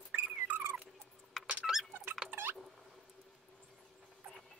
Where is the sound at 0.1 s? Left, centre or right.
Right.